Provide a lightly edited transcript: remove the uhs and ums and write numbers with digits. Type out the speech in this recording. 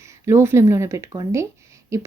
లో ఫ్లేమ్లోనే పెట్టుకోండి.